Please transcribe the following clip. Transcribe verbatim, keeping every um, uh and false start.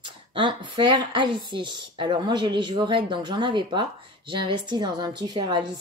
Un fer à lisser. Alors moi j'ai les cheveux raides donc j'en avais pas. J'ai investi dans un petit fer à lisser.